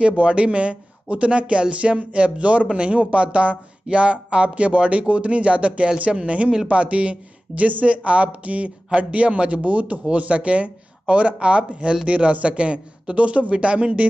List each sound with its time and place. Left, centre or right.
0.2 s speech: right